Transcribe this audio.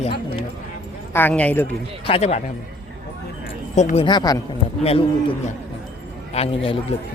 อ่างใหญ่เลือกดินค่าจะบาทนะครับ65,000ครับแม่ลูกลูกตัวเมีย อ่างใหญ่ๆลึกๆ